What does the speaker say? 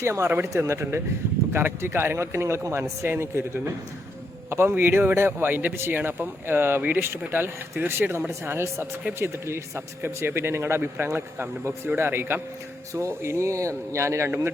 ഞാൻ മറുപടി തന്നിട്ടുണ്ട്. അപ്പോൾ കറക്റ്റ് കാര്യങ്ങളൊക്കെ നിങ്ങൾക്ക് മനസ്സിലായെന്ന് കരുതുന്നു. അപ്പം വീഡിയോ ഇവിടെ വൈൻഡപ്പ് ചെയ്യണം. അപ്പം വീഡിയോ ഇഷ്ടപ്പെട്ടാൽ തീർച്ചയായിട്ടും നമ്മുടെ ചാനൽ സബ്സ്ക്രൈബ് ചെയ്തിട്ടില്ലെങ്കിൽ സബ്സ്ക്രൈബ് ചെയ്യുക. പിന്നെ നിങ്ങളുടെ അഭിപ്രായങ്ങളൊക്കെ കമൻറ്റ് ബോക്സിലൂടെ അറിയിക്കാം. സോ ഇനി ഞാൻ 2-3